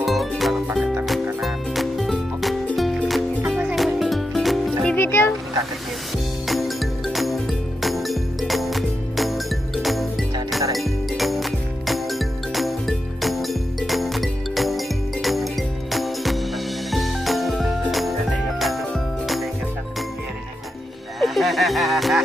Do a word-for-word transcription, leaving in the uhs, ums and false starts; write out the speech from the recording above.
Kalau pakai tangan kanan, Bu. Apa saya ngerti? Di video. Kaget. Jangan ditarik. Jadi satu, satu, biarin aja. Nah.